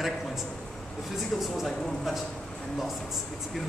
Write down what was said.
Correct myself. The physical source I go and touch, I'm lost. It's